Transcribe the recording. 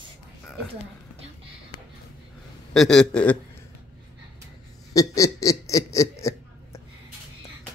It's like,